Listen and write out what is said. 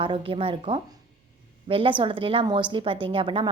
ஆரோக்கியமாக இருக்கும். வெள்ளை சோளத்துலலாம் மோஸ்ட்லி பார்த்திங்க அப்படின்னா.